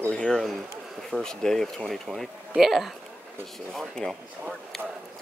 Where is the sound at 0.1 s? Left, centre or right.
Centre.